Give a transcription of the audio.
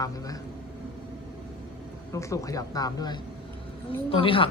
ามเห็นไหม ลูกสูบขยับตามด้วย ตรงนี้หัก